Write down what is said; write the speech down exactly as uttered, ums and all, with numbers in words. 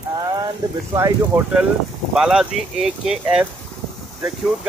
And beside the hotel Balaji A K F, the cute.